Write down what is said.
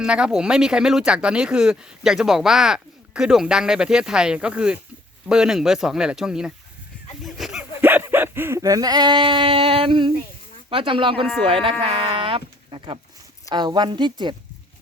นะครับผมไม่มีใครไม่รู้จักตอนนี้คือ อยากจะบอกว่าคือโด่งดังในประเทศไทยก็คือเบอร์1เบอร์2เลยแหละช่วงนี้นะ เดินแอน มาจำลองคนสวยนะครับ วันที่7